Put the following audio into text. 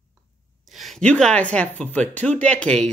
You guys have for 2 decades.